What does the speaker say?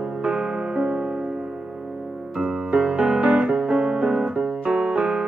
(no speech)